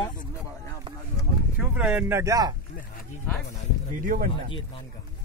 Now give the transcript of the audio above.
चुप रहे ना क्या वीडियो बनना।